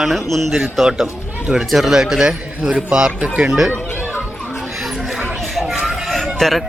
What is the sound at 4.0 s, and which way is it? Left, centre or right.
Children playing, left.